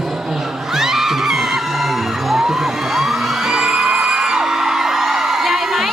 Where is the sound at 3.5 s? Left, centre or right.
Centre.